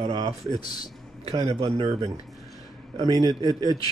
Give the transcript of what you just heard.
Off, it's kind of unnerving. I mean, it